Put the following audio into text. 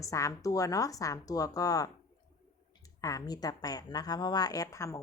3 ตัวเนาะ3ตัวก็ มีแต่ 8 นะคะ เพราะว่าแอดทำออก